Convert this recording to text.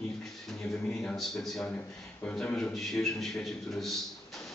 Nikt nie wymienia specjalnie. Pamiętajmy, że w dzisiejszym świecie, który jest